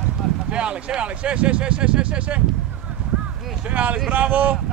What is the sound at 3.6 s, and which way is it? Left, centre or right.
Speech, right.